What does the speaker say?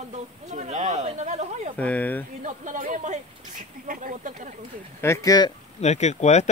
Cuando uno ve la moto y no ve los hoyos, Sí. Y no lo vimos y nos rebotó el carretoncito. Es que cuesta.